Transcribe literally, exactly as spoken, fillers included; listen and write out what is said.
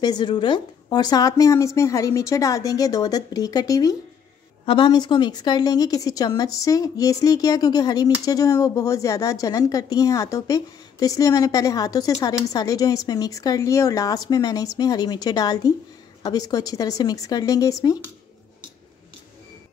ज़रूरत। और साथ में हम इसमें हरी मिर्चें डाल देंगे, दो अदद बारीक कटी हुई। अब हम इसको मिक्स कर लेंगे किसी चम्मच से। ये इसलिए किया क्योंकि हरी मिर्चें जो हैं वो बहुत ज़्यादा जलन करती हैं हाथों पे, तो इसलिए मैंने पहले हाथों से सारे मसाले जो हैं इसमें मिक्स कर लिए और लास्ट में मैंने इसमें हरी मिर्चें डाल दी। अब इसको अच्छी तरह से मिक्स कर लेंगे इसमें।